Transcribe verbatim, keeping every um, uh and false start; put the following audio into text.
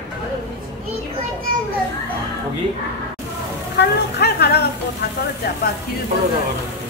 고기? 칼로 칼 갈아갖고 다 썰었지 아빠. 길 칼로 다 갈았지.